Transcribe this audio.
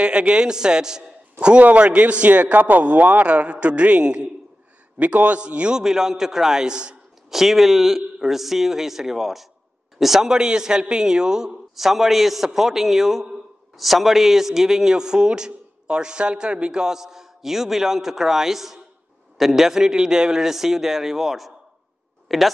Again said, whoever gives you a cup of water to drink because you belong to Christ, he will receive his reward. If somebody is helping you, somebody is supporting you, somebody is giving you food or shelter because you belong to Christ, then definitely they will receive their reward. It doesn't